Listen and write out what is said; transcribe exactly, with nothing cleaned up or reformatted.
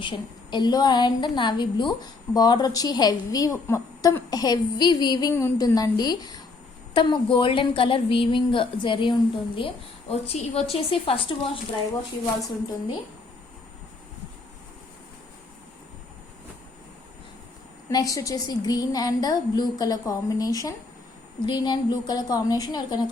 Yellow and navy blue border వచ్చి heavy, మొత్తం heavy weaving ఉంటుందండి. మొత్తం golden colour weaving zari ఉంటుంది. వచ్చి ఇవి వచ్చేసి first wash dry wash ఇవ్వాల్సి ఉంటుంది. నెక్స్ట్ వచ్చేసి green and blue colour combination, green and blue colour combination. ఎవరికైనా.